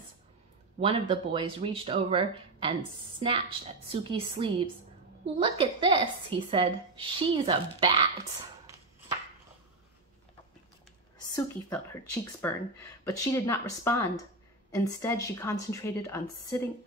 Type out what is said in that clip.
One of the boys reached over and snatched at Suki's sleeves. "Look at this," he said. "She's a bat." Suki felt her cheeks burn, but she did not respond. Instead, she concentrated on sitting